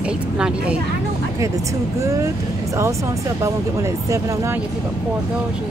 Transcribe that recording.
$8.98. Okay, the Too Good is also on sale. Buy one, get one at $7.09. You pick up 4 of those, you